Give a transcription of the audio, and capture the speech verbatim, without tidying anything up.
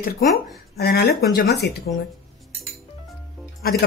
சேர்த்துருக்கோம், அதனால கொஞ்சமாக சேர்த்துக்கோங்க. அதுக்கு.